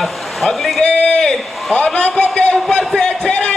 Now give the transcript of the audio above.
अगली गेंद और नौकों के ऊपर से 6 रन।